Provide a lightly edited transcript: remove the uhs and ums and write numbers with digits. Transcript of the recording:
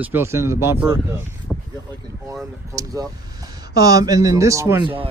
It's built into the bumper. You got like an arm that comes up. And then this one.